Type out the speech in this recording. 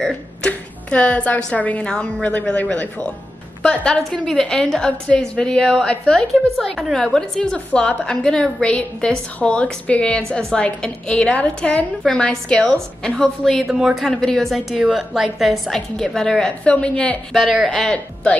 Because I was starving and now I'm really, really, really full. But that is gonna be the end of today's video. I feel like it was like, I don't know, I wouldn't say it was a flop. I'm gonna rate this whole experience as like an 8 out of 10 for my skills. And hopefully the more kind of videos I do like this, I can get better at filming it, better at like